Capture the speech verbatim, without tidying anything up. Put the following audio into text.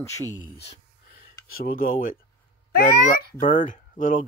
Cheese. So we'll go with Red Bird. Bird, little.